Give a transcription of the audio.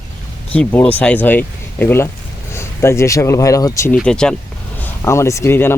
কি বড় সাইজ হয় এগুলা। তাই যে সকল ভাইরা হচ্ছে নিতে চান, আমার স্ক্রিনে দেওয়া।